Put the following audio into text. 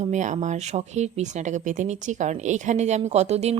প্রথমে আমার শখের বিছানাটাকে পেতে নিচ্ছি, কারণ এইখানে যে আমি কতদিন।